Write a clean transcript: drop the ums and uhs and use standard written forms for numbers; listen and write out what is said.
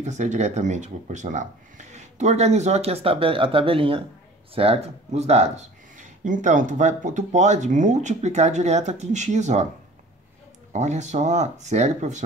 Ser diretamente proporcional? Tu organizou aqui a tabelinha, certo? Os dados. Então, tu pode multiplicar direto aqui em x, ó. Olha só, sério, professor?